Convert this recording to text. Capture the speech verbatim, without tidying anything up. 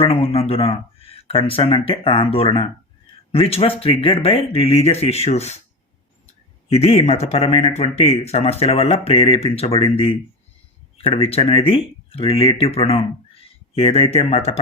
ఉన్నందున. కన్సర్న్ అంటే ఆందోళన. Which was triggered by religious issues. ఇది మతపరమైనటువంటి సమస్యల వల్ల ప్రేరేపించబడింది. ఇక్కడ విచ్ అనేది రిలేటివ్ ప్రొనౌన్. ఏదైతే మత.